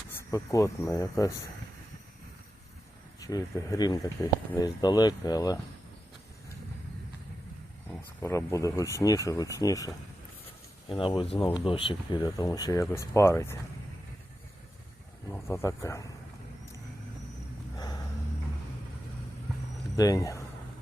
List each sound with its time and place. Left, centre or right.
0.2 s speech: centre
3.2 s speech: centre
7.9 s speech: centre
15.3 s speech: centre
20.0 s speech: centre